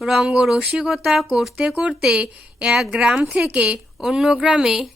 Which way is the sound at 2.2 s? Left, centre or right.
Centre.